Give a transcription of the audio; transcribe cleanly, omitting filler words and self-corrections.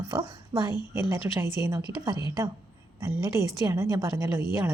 അപ്പോൾ ബൈ. എല്ലാവരും ട്രൈ ചെയ്ത് നോക്കിയിട്ട് പറയാം കേട്ടോ. നല്ല ടേസ്റ്റിയാണ്. ഞാൻ പറഞ്ഞല്ലോ ഈ അളവ്.